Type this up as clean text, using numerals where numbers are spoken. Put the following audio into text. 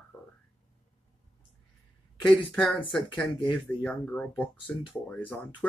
Her. Katie's parents said Ken gave the young girl books and toys on Twitter.